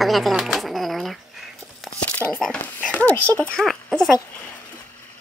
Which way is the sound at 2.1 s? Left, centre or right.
Left.